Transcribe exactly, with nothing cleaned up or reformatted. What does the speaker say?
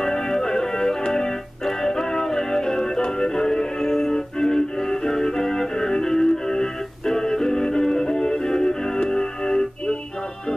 The hillside, the valley and the plain, a nation honored hero, the leader holds again. With justice.